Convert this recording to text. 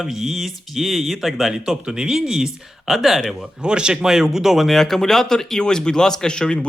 Їсть, п'є і так далі. Тобто не він їсть, а дерево. Горщик має вбудований акумулятор, і ось, будь ласка, що він буде.